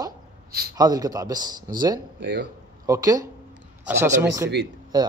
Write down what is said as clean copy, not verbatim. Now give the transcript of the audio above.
هذه القطعة بس، زين؟ أيوه. Okay، على أساس ممكن يستفيد.